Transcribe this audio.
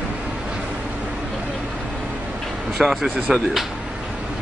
Une chance que c'est solide.